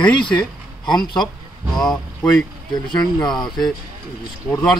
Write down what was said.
यहीं से हम सब कोई टेलीविजन से कोटद्वार।